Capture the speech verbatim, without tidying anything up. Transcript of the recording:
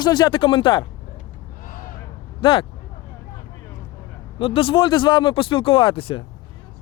Можна взяти коментар? Так. Ну, дозвольте з вами поспілкуватися.